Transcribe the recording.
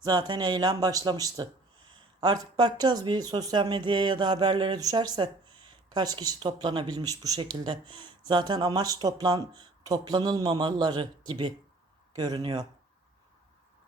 Zaten eylem başlamıştı. Artık bakacağız bir sosyal medyaya ya da haberlere düşerse kaç kişi toplanabilmiş bu şekilde. Zaten amaç toplanılmamaları gibi görünüyor.